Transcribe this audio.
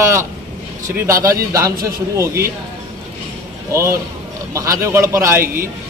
श्री दादाजी धाम से शुरू होगी और महादेवगढ़ पर आएगी।